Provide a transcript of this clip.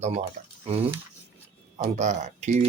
మాట. అంత టీవీ.